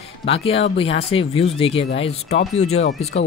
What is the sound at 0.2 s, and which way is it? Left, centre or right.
Speech, left.